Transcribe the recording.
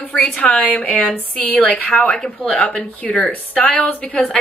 Free time and see like how I can pull it up in cuter styles, because I